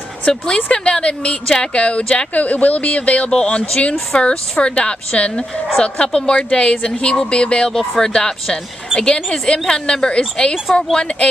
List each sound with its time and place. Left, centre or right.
0.3 s speech: centre
0.7 s a woman's voice: left
2.4 s speech: left
3.3 s a woman's voice: left
10.5 s speech: centre